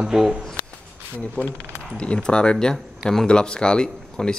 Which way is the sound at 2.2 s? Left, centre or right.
Centre.